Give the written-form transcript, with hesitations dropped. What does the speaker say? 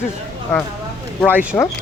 Rice, no?